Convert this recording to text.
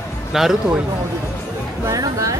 Naruto. බලන්න.